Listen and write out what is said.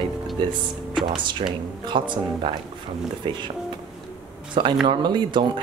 This drawstring cotton bag from the Faceshop. So I normally don't